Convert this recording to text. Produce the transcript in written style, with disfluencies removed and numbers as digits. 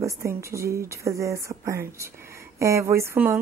Bastante de fazer essa parte. Vou esfumando.